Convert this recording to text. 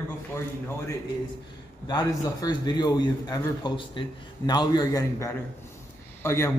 Before, you know what it is. That is the first video we have ever posted. Now we are getting better. Again,